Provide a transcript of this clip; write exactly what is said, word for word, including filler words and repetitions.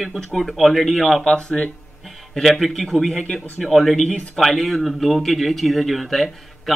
कुछ code already हमारे पास Replit की खूबी है कि उसने ऑलरेडी ही फाइलें लोगों के जो है चीज़ें जो होता है।